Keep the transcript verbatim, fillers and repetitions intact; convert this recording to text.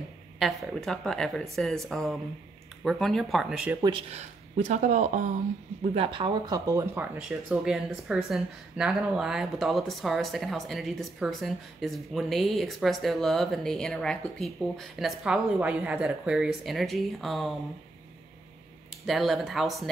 Effort. We talk about effort. It says, um, work on your partnership, which we talk about, um, we've got power couple and partnership. So again, this person, not gonna lie, with all of this Taurus second house energy, this person is, when they express their love and they interact with people, and that's probably why you have that Aquarius energy, um, that eleventh house.